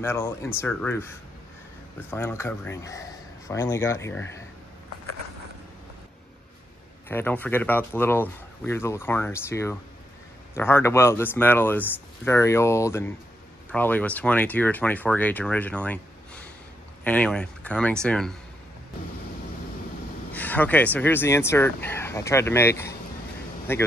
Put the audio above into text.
Metal insert roof with vinyl covering. Finally got here. Okay, don't forget about the little weird little corners too. They're hard to weld. This metal is very old and probably was 22 or 24 gauge originally. Anyway, coming soon. Okay, so here's the insert I tried to make. I think it